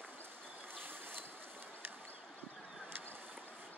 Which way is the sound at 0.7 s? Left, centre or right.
Right.